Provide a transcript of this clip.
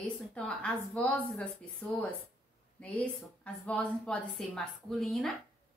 Isso, então, as vozes das pessoas, não é isso? As vozes podem ser masculina.